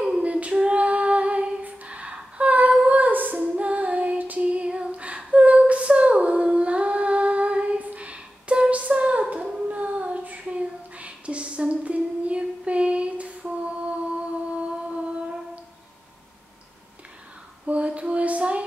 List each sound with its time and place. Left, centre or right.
0.2 s female singing: right
4.9 s humming: right
9.7 s child singing: right
17.6 s a sound: right